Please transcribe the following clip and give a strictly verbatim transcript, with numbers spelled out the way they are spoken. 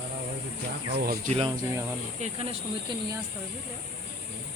চা খাবো ভাবছিলাম, তুমি এখন এখানে সমীরকে নিয়ে আসতে হবে, বুঝলে?